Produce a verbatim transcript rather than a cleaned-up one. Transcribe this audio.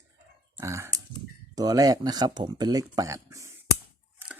อ่า ตัวแรกนะครับผมเป็นเลขแปด